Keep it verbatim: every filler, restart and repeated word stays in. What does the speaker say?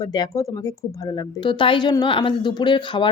দেখো, তোমাকে খুব ভালো লাগবে। তো তাই জন্য আমাদের দুপুরের খাবার।